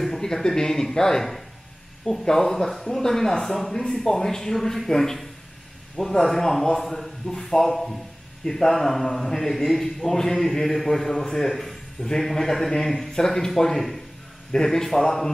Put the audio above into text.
Por que que a TBN cai? Por causa da contaminação, principalmente de lubrificante. Vou trazer uma amostra do Falk, que está no Renegade com GNV depois, para você ver como é que a TBN. Será que a gente pode, de repente, falar para um